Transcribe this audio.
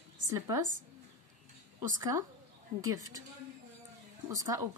Slippers, उसका gift, उसका।